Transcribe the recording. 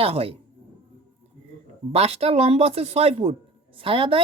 হয়। বাঁশটা লম্বা আছে 6 ফুট, ছায়া দেয়।